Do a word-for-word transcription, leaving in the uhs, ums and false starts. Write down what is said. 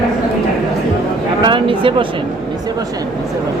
আপনারা নিচে বসেন, নিচে বসেন, নিচে বসেন।